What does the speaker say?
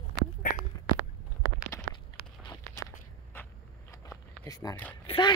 It's not a